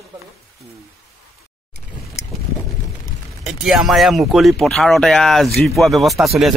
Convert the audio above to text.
এতিয়া আমাৰ ইয়াৰ মুকলি পথাৰত এয়া জুই পোৱা ব্যৱস্থা চলি আছে।